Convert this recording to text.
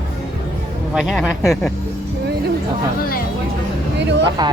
ไฟแห้งไหม ไม่รู้ ไม่รู้ ราคา